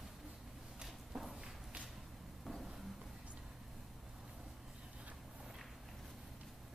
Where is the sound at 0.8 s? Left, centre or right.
Centre.